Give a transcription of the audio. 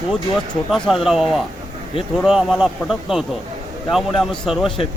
तो दिवस छोटा साजरा व्हावा हे थोडं आम्हाला पटत नव्हतं. त्यामुळे आम्ही सर्व.